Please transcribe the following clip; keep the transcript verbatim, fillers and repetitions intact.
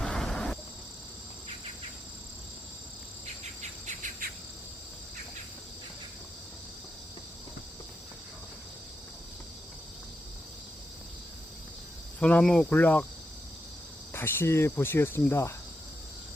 소나무 군락 다시 보시겠습니다.